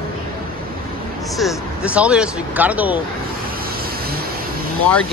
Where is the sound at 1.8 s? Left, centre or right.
Centre.